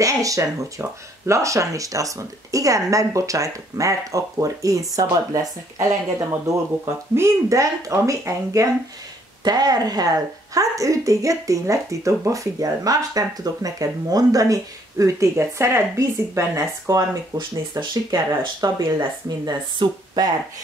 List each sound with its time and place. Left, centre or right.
0.0 s speech: right
9.4 s speech: right
17.4 s speech: right